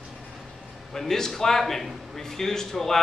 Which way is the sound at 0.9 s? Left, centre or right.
Centre.